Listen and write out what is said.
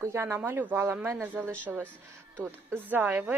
Я намалювала, в мене залишилось тут зайве.